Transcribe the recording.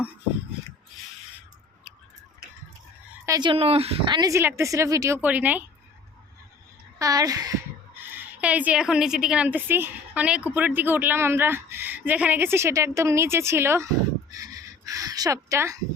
এই জন্য আনইজি লাগতেছিল, ভিডিও করি নাই। আর এই যে এখন নিচের দিকে নামতেছি, অনেক উপরের দিকে উঠলাম আমরা, যেখানে গেছি সেটা একদম নিচে ছিল সবটা।